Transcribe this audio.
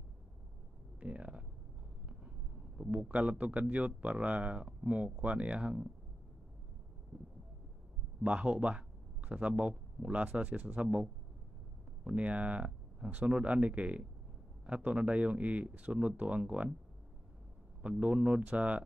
Yeah. Bukal ato kadyot para mo kuan iyahang baho ba sa sabaw, mulasa siya sa sabaw. Unya ang sunod ani kay ato na dayong isunod to ang kuan pagdunod sa.